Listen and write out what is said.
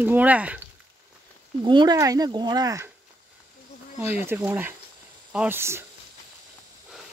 घोडा, घोडा होइन घोडा हो, यो चाहिँ घोडा, हर्स।